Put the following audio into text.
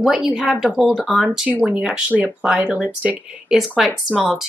What you have to hold on to when you actually apply the lipstick is quite small.